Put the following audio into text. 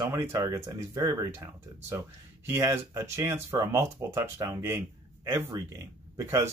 So many targets, and he's very, very talented. So he has a chance for a multiple touchdown game every game because